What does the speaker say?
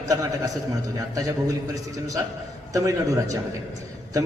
कर्नाटक असंच म्हणत होते. आत्ताच्या भौगोलिक परिस्थितीनुसार तमिळनाडू राज्यामध्ये.